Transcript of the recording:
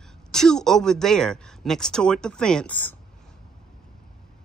Two over there next toward the fence.